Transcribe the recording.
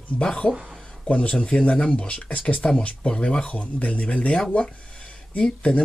bajo. Cuando se enciendan ambos es que estamos por debajo del nivel de agua y tenemos